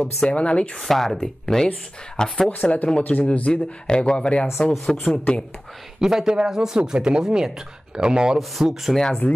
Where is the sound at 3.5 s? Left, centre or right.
Left.